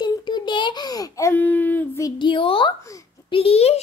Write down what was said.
In today video. Please.